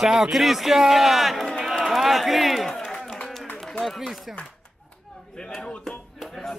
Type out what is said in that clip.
Ciao Cristian! Ciao Cri! Ciao Cristian! Benvenuto.